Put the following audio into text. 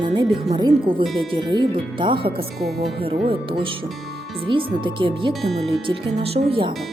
На небі хмаринку у вигляді риби, птаха, казкового героя тощо. Звісно, такі об'єкти малює тільки наша уява.